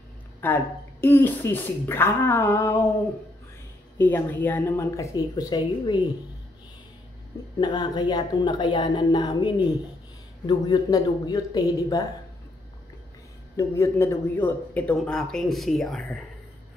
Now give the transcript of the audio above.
At isisigaw. Hiyang-hiya naman kasi ko sa iyo eh. Nakakaya itong nakayanan namin eh. Dugyot na dugyot eh, di ba? Dugyot na dugyot itong aking CR.